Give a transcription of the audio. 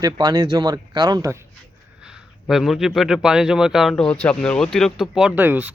পানি জমার কারণটা ভাই, মুরগির পেটে পানি জমার কারণটা হচ্ছে আপনার অতিরিক্ত পর্দা ইউজ।